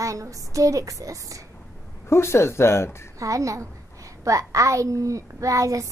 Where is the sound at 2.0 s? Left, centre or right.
Left.